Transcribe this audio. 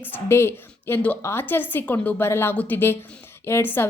Day ಎಂದು ಆಚರಿಸಿಕೊಂಡು ಬರಲಾಗುತ್ತಿದೆ.